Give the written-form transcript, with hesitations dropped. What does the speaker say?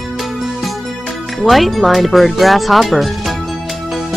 White-lined bird grasshopper.